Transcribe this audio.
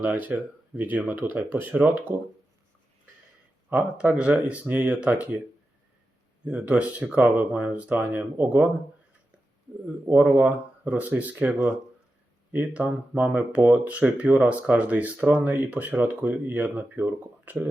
Monecie widzimy tutaj po środku. A także istnieje taki dość ciekawy moim zdaniem ogon orła rosyjskiego i tam mamy po trzy pióra z każdej strony i po środku jedno piórko. Czyli